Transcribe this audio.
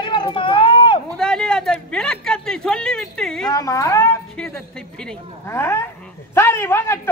முதலில் அந்த விளக்கத்தை சொல்லிவிட்டு கீதத்தை பிணை. சரி.